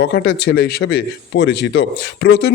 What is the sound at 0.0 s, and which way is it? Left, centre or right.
Speech, left.